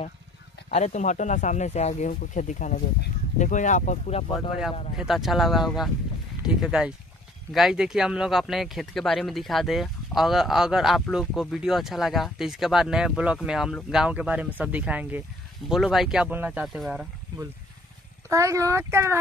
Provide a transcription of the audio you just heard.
अरे तुम हटो ना सामने से, गेहूँ को खेत दिखाने दो। देखो यहाँ पर पूरा बहुत बढ़िया खेत अच्छा लगा होगा। ठीक है गाइस देखिए हम लोग अपने खेत के बारे में दिखा दे। अगर आप लोग को वीडियो अच्छा लगा तो इसके बाद नए ब्लॉग में हम लोग गांव के बारे में सब दिखाएंगे। बोलो भाई क्या बोलना चाहते हो यार? बोलो। भाई नमस्कार।